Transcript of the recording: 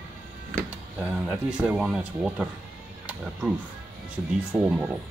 And that is the one that's waterproof. It's a D4 model.